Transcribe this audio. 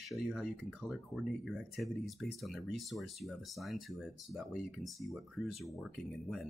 Show you how you can color coordinate your activities based on the resource you have assigned to it, so that way you can see what crews are working and when.